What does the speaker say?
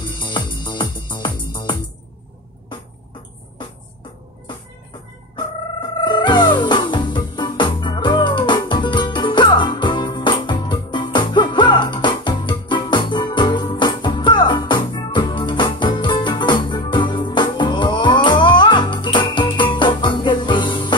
Oh, ang galing.